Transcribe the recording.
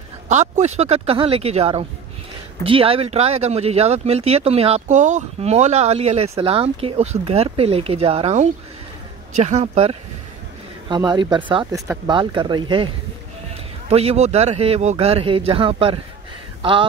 आपको इस वक्त कहाँ लेके जा रहा हूँ जी, I will try, अगर मुझे इजाज़त मिलती है तो मैं आपको मौला अली अलैहिस्सलाम के उस घर पे लेके जा रहा हूँ जहाँ पर हमारी बरसात इस्तकबाल कर रही है। तो ये वो दर है, वो घर है जहाँ पर आप।